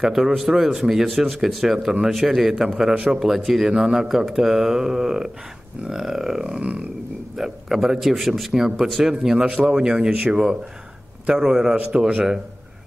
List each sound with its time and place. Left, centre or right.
0.0 s a man's voice: centre
6.4 s a sound: centre
7.3 s a man's voice: centre